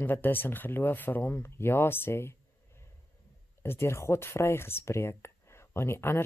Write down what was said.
Wat dus in geloof vir hom ja sê, is deur God vrygespreek. Aan die ander